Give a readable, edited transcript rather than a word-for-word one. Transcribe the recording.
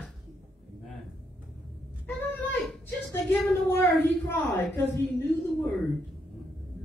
Amen. And I'm like, just to give him the word, he cried because he knew the word.